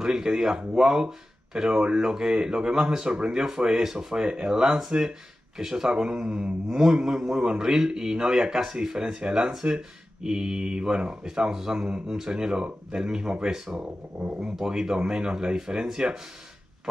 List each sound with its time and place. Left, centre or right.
0.0 s speech: centre
6.7 s speech: centre
14.2 s speech: centre